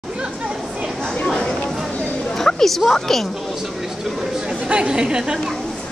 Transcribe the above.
Puppy's walking. Exactly.